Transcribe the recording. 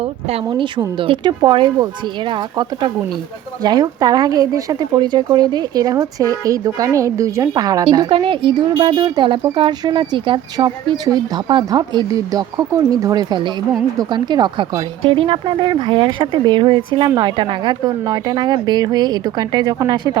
তেমনই সুন্দর। একটু পরে বলছি এরা কতটা গুণী। যাই হোক, তার আগে এদের সাথে পরিচয় করে দিই। এরা হচ্ছে এই দোকানে দুইজন পাহারা। এই দোকানের ইঁদুর, বাদুর, তেলাপোকা, আরশোলা, চিকা সবকিছুই ধপাধপ এই দুই দক্ষ কর্মী ধরে ফেলে এবং দোকানকে রক্ষা করে। সেদিন আপনাদের ভাইয়ার সাথে বের হয়েছিলাম 9টা নাগাদ। তো 9টা নাগাদ বের হয়ে এই দোকানটায় যখন আসি,